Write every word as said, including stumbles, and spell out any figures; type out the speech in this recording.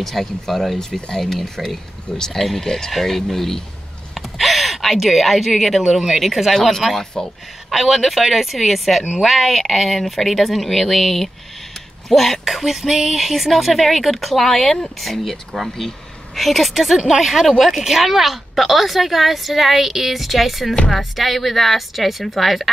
Taking photos with Amy and Freddie because Amy gets very moody. I do. I do get a little moody because I want my, my fault. I want the photos to be a certain way, and Freddie doesn't really work with me. He's not a very good client. Amy gets grumpy. He just doesn't know how to work a camera. But also, guys, today is Jason's last day with us. Jason flies